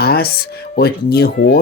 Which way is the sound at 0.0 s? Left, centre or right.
Left.